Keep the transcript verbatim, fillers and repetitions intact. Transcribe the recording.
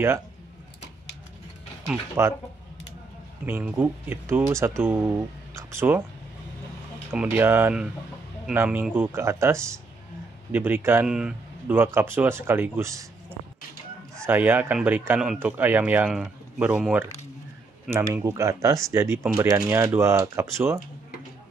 Empat minggu itu satu kapsul, kemudian enam minggu ke atas diberikan dua kapsul sekaligus. Saya akan berikan untuk ayam yang berumur enam minggu ke atas, jadi pemberiannya dua kapsul.